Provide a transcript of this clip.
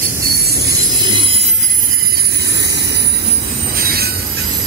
(no speech)